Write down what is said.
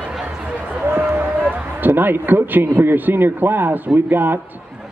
Tonight, coaching for your senior class, we've got